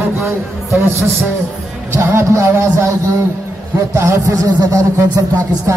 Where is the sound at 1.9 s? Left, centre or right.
Right.